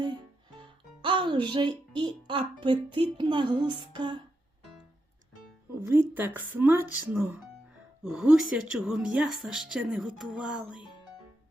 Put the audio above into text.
Ах же і апетитна гуска. Ви так смачно гусячого м'яса ще не готували.